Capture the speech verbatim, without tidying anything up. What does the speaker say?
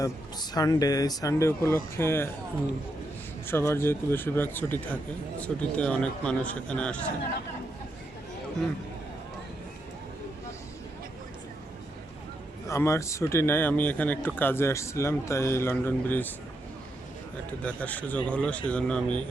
Sunday, এই Sunday উপলক্ষে সবার যেহেতু বেশিরভাগ ছুটি থাকে, ছুটিতে অনেক মানুষ এখানে আসছে। হুম, আমার ছুটি নাই, আমি এখানে একটু কাজে আসছিলাম, তাই লন্ডন ব্রিজ একটু দেখার সুযোগ হলো, সেজন্য আমি।